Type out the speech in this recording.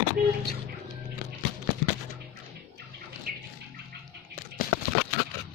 (no speech)